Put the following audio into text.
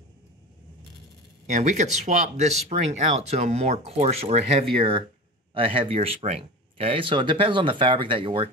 And we could swap this spring out to a more coarse or a heavier spring. Okay, so it depends on the fabric that you're working.